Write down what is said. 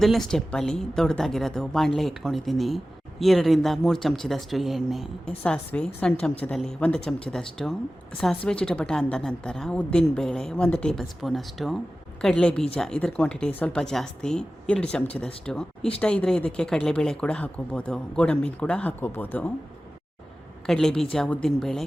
ಮೊದಲನೇ ಸ್ಟೆಪ್ಪಲ್ಲಿ ದೊಡ್ಡದಾಗಿರೋದು ಬಾಣಲೆ ಇಟ್ಕೊಂಡಿದ್ದೀನಿ. 2ರಿಂದ 3 ಚಮಚದಷ್ಟು ಎಣ್ಣೆ, ಸಾಸಿವೆ ಸಣ್ಣ ಚಮಚದಲ್ಲಿ 1 ಚಮಚದಷ್ಟು. ಸಾಸಿವೆ ಚಿಟಪಟ ಅಂದ ನಂತರ ಉದ್ದಿನ ಬೇಳೆ 1 ಟೇಬಲ್ ಸ್ಪೂನಷ್ಟು, ಕಡಲೆ ಬೀಜ ಇದರ ಕ್ವಾಂಟಿಟಿ ಸ್ವಲ್ಪ ಜಾಸ್ತಿ 2 ಚಮಚದಷ್ಟು. ಇಷ್ಟ ಇದ್ದರೆ ಇದಕ್ಕೆ ಕಡಲೆಬೇಳೆ ಕೂಡ ಹಾಕೋಬೋದು, ಗೋಡಂಬಿನ ಕೂಡ ಹಾಕೋಬೋದು. ಕಡಲೆ ಬೀಜ, ಉದ್ದಿನಬೇಳೆ.